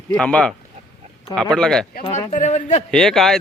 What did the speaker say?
थांबा, आपटला काय हे काय?